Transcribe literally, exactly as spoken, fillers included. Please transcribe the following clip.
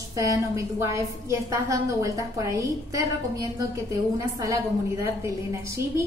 F E N o Midwife y estás dando vueltas por ahí, te recomiendo que te unas a la comunidad de Elena Jimmy.